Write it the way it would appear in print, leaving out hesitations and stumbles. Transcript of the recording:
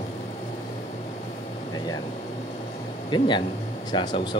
Ayan. Ganyan. Isasawsaw.